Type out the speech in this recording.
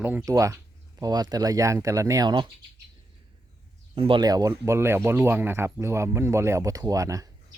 ลงตัว เพราะว่าแต่ละอย่างแต่ละแนวเนาะ มันบ่แล้วบ่ล่วงนะครับ หรือว่ามันบ่แล้วบ่ทั่วนะ